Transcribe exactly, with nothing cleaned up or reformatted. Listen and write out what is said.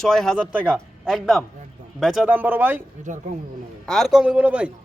ছয় হাজার টাকা একদম। একদম। বেচা দাম বড় ভাই? এটার কম হইব না ভাই। আর কম হইব না ভাই?